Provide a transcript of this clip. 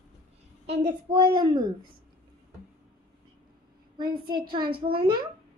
And the spoiler moves. Once it transform now.